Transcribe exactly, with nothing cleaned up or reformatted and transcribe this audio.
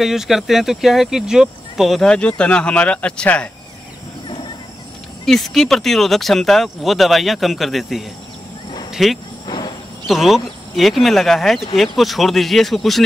Use करते हैं तो क्या है कि जो पौधा, जो तना हमारा अच्छा है, इसकी प्रतिरोधक क्षमता वो दवाइयाँ कम कर देती है। ठीक, तो रोग एक में लगा है तो एक को छोड़ दीजिए, इसको कुछ नहीं।